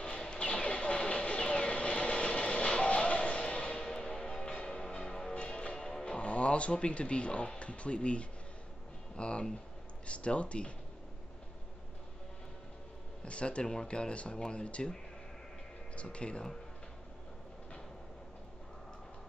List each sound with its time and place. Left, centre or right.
0.0 s a sound: left
3.7 s music: centre
5.3 s music: left
6.1 s speech: left
13.2 s speech: left
16.0 s speech: left